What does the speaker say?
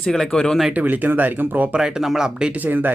കളൊക്കെ ഓരോന്നായിട്ട് വിളിക്കുന്നതായിരിക്കും. പ്രോപ്പറായിട്ട് നമ്മൾ അപ്ഡേറ്റ് ചെയ്യുന്നതായിരിക്കും.